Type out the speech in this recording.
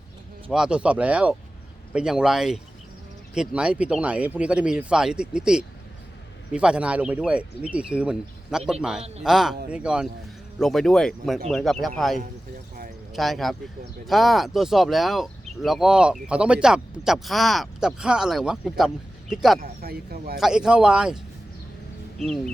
ว่าตรวจสอบแล้วเป็นอย่างไร ผิดไหมผิดตรงไหนพวกนี้ก็จะมีฝ่ายนิติ มีฝ่ายทนายลงไปด้วย นิติคือเหมือนนักกฎหมายนิติกร ลงไปด้วยเหมือนกับพยัคฆ์ภัย พยัคฆ์ภัย ใช่ครับ ถ้าตรวจสอบแล้วแล้วก็เขาต้องไปจับค่าอะไรวะกูจำพิกัด ค่า X ค่า Y ค่า x ค่า y